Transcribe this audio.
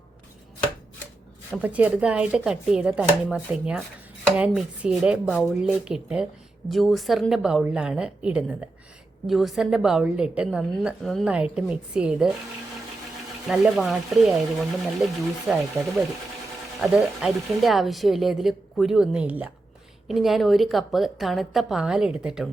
അപ്പോൾ ചെറുതായിട്ട് കട്ട് ചെയ്ത തണ്ണിമത്തങ്ങ ഞാൻ മിക്സിയുടെ ബൗളിലേക്കിട്ട് ജ്യൂസറിന്റെ ബൗളിലാണ് ഇടുന്നത്. ജ്യൂസറിന്റെ ബൗളിലിട്ട് നന്നായിട്ട് മിക്സ് ചെയ്ത് നല്ല വാട്ടറി ആയതുകൊണ്ട് നല്ല ജ്യൂസായിട്ടത് വരും. അത് അരിക്കേണ്ട ആവശ്യമില്ല, ഇതിൽ കുരുവൊന്നുമില്ല. ഇനി ഞാൻ 1 കപ്പ് തണുത്ത പാലെടുത്തിട്ടുണ്ട്.